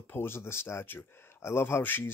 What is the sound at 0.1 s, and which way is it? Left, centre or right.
Speech, left.